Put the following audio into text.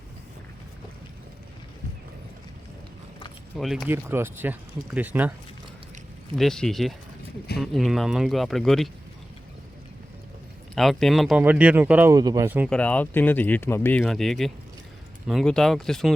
ઓલી ગીર ક્રોસ છે, કૃષ્ણા દેશી છે. એની માં મંગો આપણે ગોરી. આ વખતે એમાં પણ વઢિયરનું કરાવવું હતું, પણ શું કરે, આવતી નથી હીટમાં બેમાંથી એક. મંગુ તો આ વખતે શું.